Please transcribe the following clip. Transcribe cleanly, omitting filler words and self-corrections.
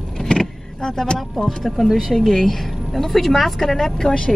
Ela tava na porta quando eu cheguei. Eu não fui de máscara, né? Porque eu achei.